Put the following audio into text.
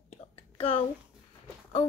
Go.